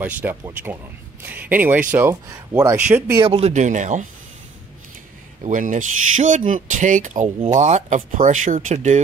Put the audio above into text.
By step what's going on. Anyway, so what I should be able to do now, when this shouldn't take a lot of pressure to do.